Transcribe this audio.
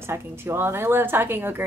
Talking to you all, and I love talking ochre.